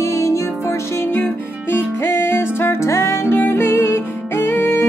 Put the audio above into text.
Knew, for she knew, he kissed her tenderly.